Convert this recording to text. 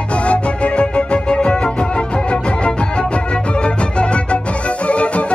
(no speech)